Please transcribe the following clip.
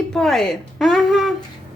Ага.